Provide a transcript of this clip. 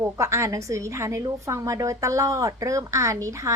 ก็อ่านหนังสือนิทานให้ลูกฟังมาโดยตลอด เริ่มอ่านนิทาน